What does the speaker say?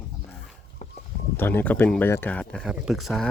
ตอนนี้ก็เป็นบรรยากาศนะครับปรึกษา